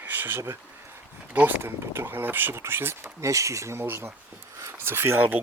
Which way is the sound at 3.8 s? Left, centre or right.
Right.